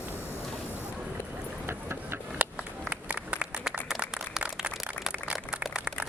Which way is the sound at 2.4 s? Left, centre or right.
Centre.